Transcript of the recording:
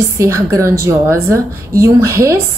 Ser grandiosa e um